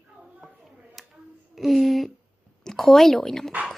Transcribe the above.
Kovayla oynamak.